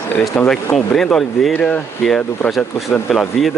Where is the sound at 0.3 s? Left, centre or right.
Centre.